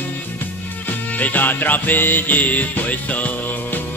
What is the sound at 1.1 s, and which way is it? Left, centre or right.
Music, left.